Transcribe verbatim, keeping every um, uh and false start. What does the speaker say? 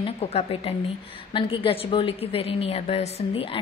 కోకాపేట అండి. మనకి గచ్చిబౌలికి very near by వస్తుంది.